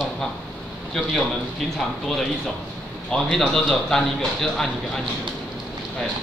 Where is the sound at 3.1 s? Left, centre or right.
Centre.